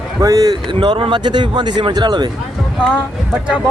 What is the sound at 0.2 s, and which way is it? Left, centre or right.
Speech, right.